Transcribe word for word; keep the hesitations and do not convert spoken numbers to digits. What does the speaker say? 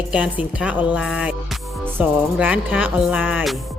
การสินค้าออนไลน์ สอง. ร้านค้าออนไลน์